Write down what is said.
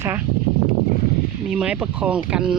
คะ มีไม้ประคองกัน